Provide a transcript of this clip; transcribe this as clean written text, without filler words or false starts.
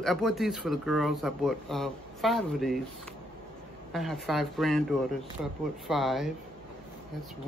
I bought these for the girls. I bought 5 of these. I have 5 granddaughters, so I bought 5. That's